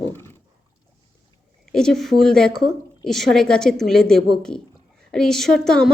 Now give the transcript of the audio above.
এই যে ফুল দেখো, ঈশ্বরের কাছে তুলে দেব কি? আর ঈশ্বর তো আমার।